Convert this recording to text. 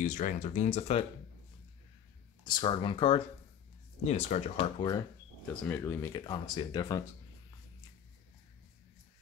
Use Dragon's Ravine's effect. Discard one card. You discard your Harp Warrior. Doesn't really make it honestly a difference.